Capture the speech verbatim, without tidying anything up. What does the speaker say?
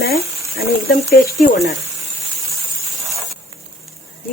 नाही आणि एकदम टेस्टी होणार.